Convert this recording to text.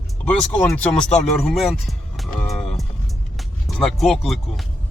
Обов'язково на цьому ставлю аргумент, знак оклику.